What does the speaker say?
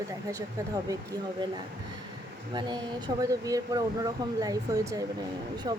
দেখা সাক্ষাৎ হবে কি হবে না, মানে সবাই তো বিয়ের পরে অন্যরকম লাইফ হয়ে যায়, মানে সব।